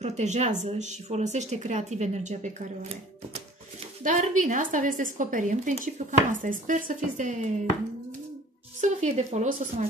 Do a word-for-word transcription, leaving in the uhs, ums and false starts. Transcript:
Protejează și folosește creativ energia pe care o are. Dar bine, asta veți descoperi. În principiu cam asta e. Sper să fiți de... să vă fie de folos, o să mai